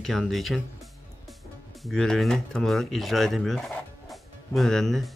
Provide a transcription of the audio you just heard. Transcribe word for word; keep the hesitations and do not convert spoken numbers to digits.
Yandığı için görevini tam olarak icra edemiyor. Bu nedenle.